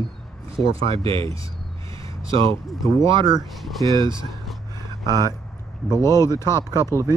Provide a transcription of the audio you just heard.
4 or 5 days. So the water is below the top couple of